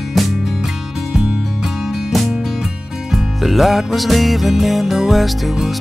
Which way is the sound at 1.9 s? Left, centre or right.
Centre.